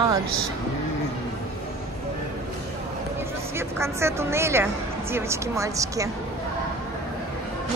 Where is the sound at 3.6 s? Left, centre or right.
Centre.